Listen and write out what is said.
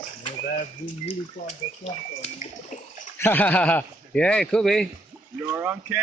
Yeah, it could be. You're on camera.